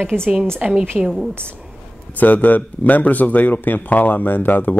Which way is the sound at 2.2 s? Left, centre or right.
Left.